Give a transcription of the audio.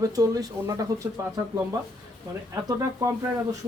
40, ওড়নাটা হচ্ছে 5 হাত লম্বা, মানে এতটা কম প্রাইস, এত।